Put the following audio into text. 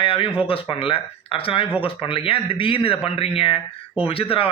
மாயாவையும் focus பண்ணல, அர்ச்சனாவையும் focus பண்ணல. ஏன் திடீர்னு இதை பண்ணுறீங்க? ஓ, விசித்ரா.